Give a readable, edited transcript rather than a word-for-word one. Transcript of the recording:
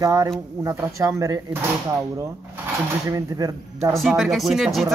Una tra Chamber e Brotauro, semplicemente per dar Sì, perché sinergizza.